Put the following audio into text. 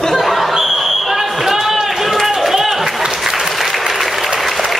Last time, give a round of applause.